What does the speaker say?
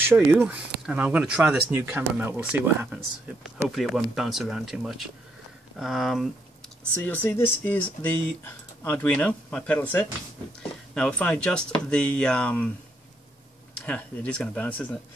Show you, and I'm going to try this new camera mount. We'll see what happens. Hopefully it won't bounce around too much. So you'll see this is the Arduino, my pedal set. Now if I adjust the it is going to bounce, isn't it?